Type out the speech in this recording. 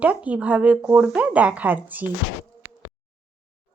কিভাবে করবে দেখাচ্ছি।